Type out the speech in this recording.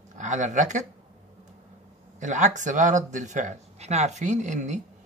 على ال racket. العكس بقى رد الفعل، إحنا عارفين ان.